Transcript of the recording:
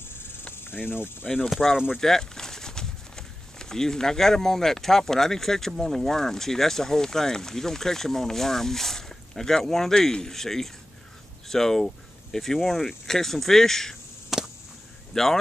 Ain't no problem with that. I got them on that top one. I didn't catch them on the worm. See, that's the whole thing. You don't catch them on the worm. I got one of these, see? So, if you want to catch some fish, the only